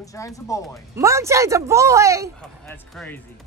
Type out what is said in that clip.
Moonshine's a boy. Moonshine's a boy. Oh, that's crazy.